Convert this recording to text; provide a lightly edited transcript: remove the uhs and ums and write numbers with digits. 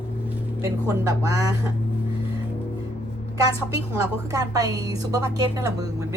เป็นคนแบบว่า การช้อปปิ้งของเราก็คือการไปซูเปอร์มาร์เก็ตนั่นแหละมึงมันไม่